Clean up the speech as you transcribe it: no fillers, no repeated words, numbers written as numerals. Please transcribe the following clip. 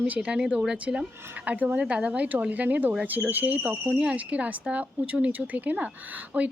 আমি সেটা নিয়ে দৌড়াচ্ছিলাম, আর তোমাদের দাদাভাই ট্রলিটা নিয়ে দৌড়াচ্ছিল। সেই তখনই আজকে রাস্তা উঁচু নিচু থেকে না ওই।